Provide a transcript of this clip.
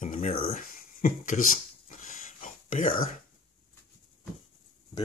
In the mirror, because Bear.